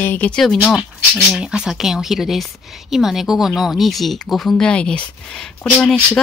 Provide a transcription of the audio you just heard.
月曜日の、朝兼お昼です。今ね、午後の2時5分ぐらいです。これはね、